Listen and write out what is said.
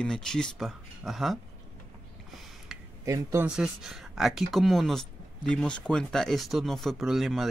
Tiene chispa. Ajá. Entonces, aquí como nos dimos cuenta, esto no fue problema.